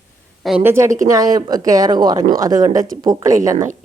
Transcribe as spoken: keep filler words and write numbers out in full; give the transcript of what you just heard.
എന്റെ ചെടിക്ക് ഞാൻ കെയർ കുറഞ്ഞു, അതുകൊണ്ട് പൂക്കളില്ലെന്നായി.